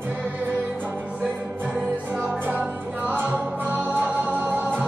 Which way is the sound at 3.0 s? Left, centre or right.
Right.